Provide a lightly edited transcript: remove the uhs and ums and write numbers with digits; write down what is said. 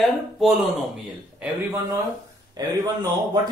Polynomial. Everyone know what